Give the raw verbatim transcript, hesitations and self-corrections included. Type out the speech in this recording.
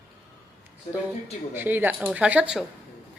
তো সেই ও, সাড়ে সাতশো।